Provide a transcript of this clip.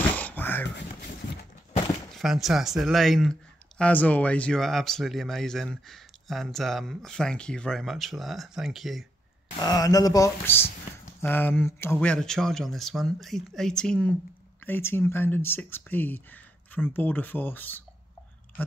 Wow. Fantastic. Lane, as always, you are absolutely amazing. And thank you very much for that. Thank you. Another box. Oh, we had a charge on this one. £18 and 6p from Border Force. I